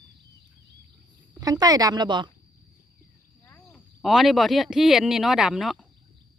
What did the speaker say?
ทั้งใต้ดำแล้วบ่ อ๋อ นี่บ่ที่เห็นนี่เนาะดำเนาะ